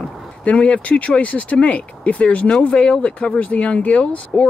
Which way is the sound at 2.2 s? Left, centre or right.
Centre.